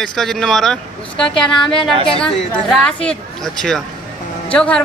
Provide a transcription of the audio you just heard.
इसका जिनने मारा है? उसका क्या नाम है लड़के का? राशिद। अच्छा। जो घर।